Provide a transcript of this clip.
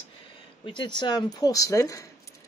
We did some porcelain.